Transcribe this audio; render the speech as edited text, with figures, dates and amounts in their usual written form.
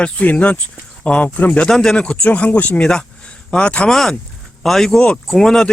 수 있는 그런 몇 안 되는 곳 중 한 곳입니다. 다만 이곳 공원화되어